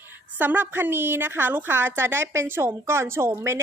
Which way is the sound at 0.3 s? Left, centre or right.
Right.